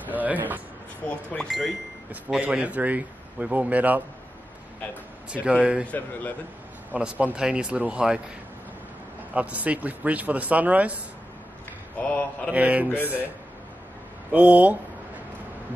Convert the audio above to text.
Hello. It's 4:23. It's 4:23. We've all met up to go 7-Eleven on a spontaneous little hike up to Seacliff Bridge for the sunrise. Oh, I don't know if we'll go there. Or